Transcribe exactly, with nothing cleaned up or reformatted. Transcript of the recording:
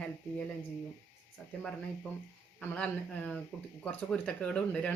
Help ചെയ്യുകയെല്ലാം ചെയ്യും. സത്യം പറഞ്ഞാൽ ഇപ്പം നമ്മൾ അന്ന് കുട്ടി കുറച്ച് കുരുത്തക്കേടുണ്ട്.